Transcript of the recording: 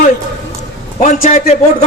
পঞ্চায়েতে ভোট।